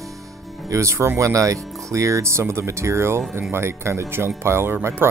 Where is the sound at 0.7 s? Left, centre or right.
Right.